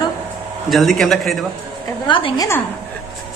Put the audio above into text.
जल्दी कैमरा खरीदवा। करवा देंगे ना।